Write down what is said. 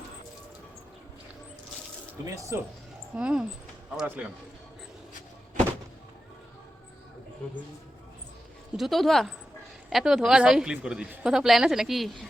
তুমি এসছো? হুম। আবার আসলে কেন? জুতো ধোয়া, এত ধোয়া ধোয়াই। ক্লিন করে দিই। কোথাও প্ল্যান আছে নাকি?